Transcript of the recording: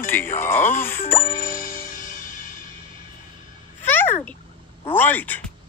Plenty of food. Right.